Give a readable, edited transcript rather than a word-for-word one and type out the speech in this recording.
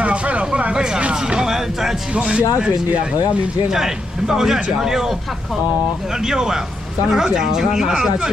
虾卷两盒要明天啊。章鱼脚哦，章鱼脚他拿下去。